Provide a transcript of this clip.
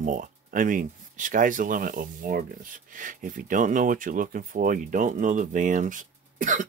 More. I mean, sky's the limit with Morgan's. If you don't know what you're looking for, you don't know the VAMs.